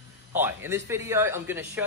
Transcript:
Hi, in this video I'm going to show